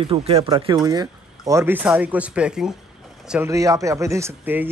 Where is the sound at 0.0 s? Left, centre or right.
Right.